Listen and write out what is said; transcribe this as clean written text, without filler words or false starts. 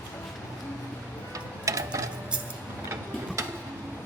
(no speech)